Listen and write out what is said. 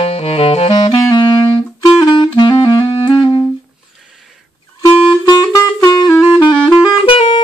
(no speech)